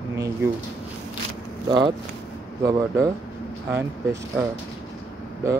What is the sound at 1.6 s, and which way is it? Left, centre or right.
Speech, centre.